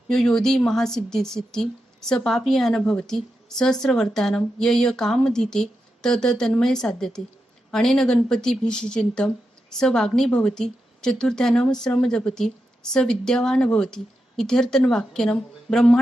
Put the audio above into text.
यो योधि महासिद्धिसिद्धि स पापीयान भवति। सहस्रवर्तानं य य कामधीते त त तन्मय साध्यते। अनेन गणपतिभिषिचिन्तं स वाग्मी भवति। चतुर्थ्यानं श्रम जपति स विद्यावान भवति। इत्यर्थवाक्यनं।